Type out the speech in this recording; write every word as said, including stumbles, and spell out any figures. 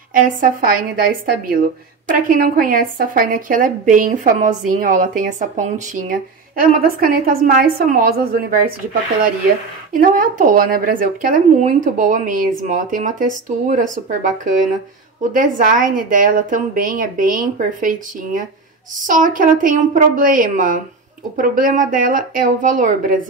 Essa Fine da Stabilo. Pra quem não conhece essa Fine aqui, ela é bem famosinha, ó, ela tem essa pontinha. Ela é uma das canetas mais famosas do universo de papelaria. E não é à toa, né, Brasil? Porque ela é muito boa mesmo, ó, tem uma textura super bacana. O design dela também é bem perfeitinha. Só que ela tem um problema. O problema dela é o valor, Brasil.